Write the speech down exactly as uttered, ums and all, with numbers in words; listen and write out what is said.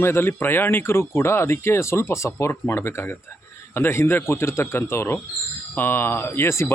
ಸಮಯದಲ್ಲಿ ಪ್ರಯಾಣಿಕರು ಕೂಡ ಅದಕ್ಕೆ ಸ್ವಲ್ಪ ಸಪೋರ್ಟ್ ಮಾಡಬೇಕಾಗತ್ತೆ. ಅಂದರೆ ಹಿಂದೆ ಕೂತಿರ್ತಕ್ಕಂಥವ್ರು ಎ ಸಿ.